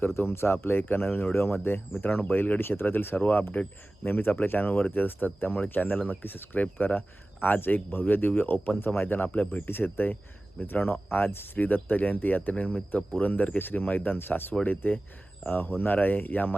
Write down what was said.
करतो तुमचं आपल्या एका नवीन व्हिडिओमध्ये. मित्रांनो, बैलगाडी क्षेत्रातील सर्व अपडेट नेहमीच आपल्या चॅनलवरती असतात, त्यामुळे चॅनलला नक्की सबस्क्राईब करा. आज एक भव्य दिव्य ओपनचं मैदान आपल्या भेटीस येतं आहे. मित्रांनो, आज श्री दत्त जयंती यात्रेनिमित्त पुरंदर केसरी मैदान सासवड येथे होणार आहे. या.